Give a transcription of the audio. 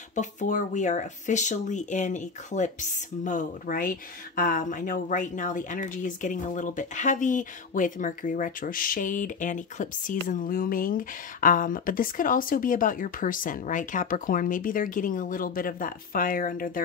before we are officially in eclipse mode, right? I know right now the energy is getting a little bit heavy with Mercury retroshade and eclipse season looming. But this could also be about your person, right, Capricorn? Maybe they're getting a little bit of that fire under their